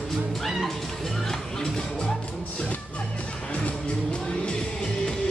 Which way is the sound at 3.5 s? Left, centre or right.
Left.